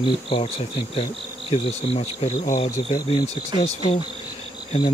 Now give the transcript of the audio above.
Nucbox, I think that gives us a much better odds of that being successful. And then